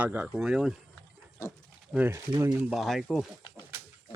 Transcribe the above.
Alaga ko ngayon. Eh, yun yung bahay ko.